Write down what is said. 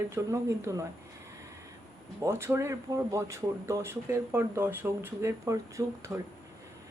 জন্য কিন্তু নয়, বছরের পর বছর, দশকের পর দশক, যুগের পর যুগ ধরে।